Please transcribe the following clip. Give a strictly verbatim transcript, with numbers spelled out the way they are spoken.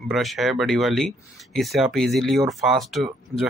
Brush है बड़ी वाली, इससे आप इजीली और फास्ट जो।